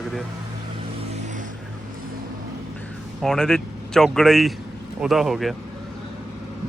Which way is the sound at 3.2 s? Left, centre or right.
Centre.